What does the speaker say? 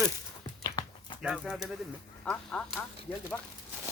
Ben sana demedim mi? Geldi bak.